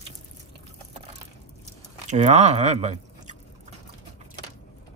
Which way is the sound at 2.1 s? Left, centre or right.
Centre.